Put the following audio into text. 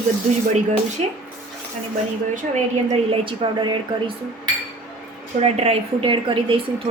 બધું જ બળી ગયું છે અને બની ગયું છે. હવે એની અંદર ઇલાયચી પાવડર એડ કરીશું, થોડા dry fruit add કરી દઈશું.